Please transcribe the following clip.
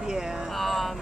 Yeah.